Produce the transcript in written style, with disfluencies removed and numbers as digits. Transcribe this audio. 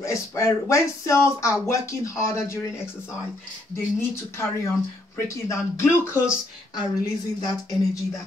When cells are working harder during exercise, they need to carry on breaking down glucose and releasing that energy that